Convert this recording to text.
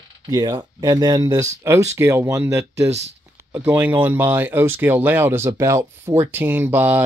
Yeah, and then this O-scale one that is going on my O-scale layout is about 14 by